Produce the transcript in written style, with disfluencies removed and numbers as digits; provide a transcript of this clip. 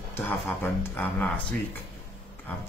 To have happened last week.